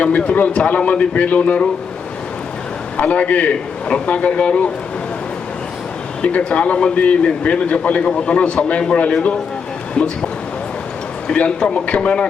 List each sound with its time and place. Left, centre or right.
0.0 s a man's voice: left
3.0 s a man's voice: left
6.2 s a man's voice: left
9.9 s a man's voice: centre
11.3 s a man's voice: left